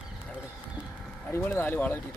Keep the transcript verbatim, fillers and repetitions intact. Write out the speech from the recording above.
അതെ, അടിപൊളി നാല് വാള കിട്ടിയിട്ടുണ്ട്.